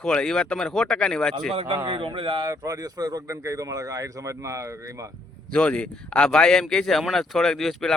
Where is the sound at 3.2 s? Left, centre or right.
Right.